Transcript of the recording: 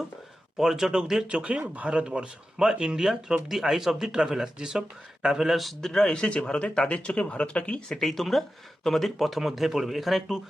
পর্যটকদের চোখে ভারতবর্ষ বা India through the eyes of the travellers। যেসব ট্রাভেলার্সরা এসেছে ভারতে, তাদের চোখে ভারতটা কি, সেটাই তোমরা তোমাদের প্রথম অধ্যায়ে পড়বে। এখানে একটু।